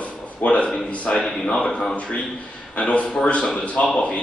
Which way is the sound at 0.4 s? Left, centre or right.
Left.